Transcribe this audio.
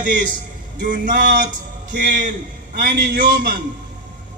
This, do not kill any human.